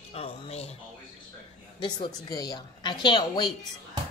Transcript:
Oh man, this looks good, y'all. I can't wait.